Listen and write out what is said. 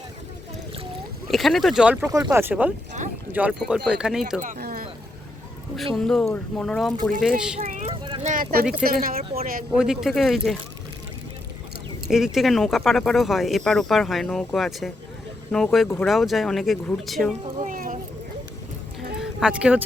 এখানে তো জল প্রকল্প আছে বল, জল প্রকল্প এখানেই তো। খুব সুন্দর মনোরম পরিবেশ। ওই দিক থেকে এই যে এই দিক থেকে নৌকা পারাপারও হয়, এপার ওপার হয়, নৌকো আছে, নৌকোয় ঘোরাও যায়, অনেকে ঘুরছেও। আজকে হচ্ছে।